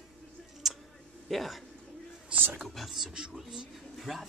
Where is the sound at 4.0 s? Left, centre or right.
Centre.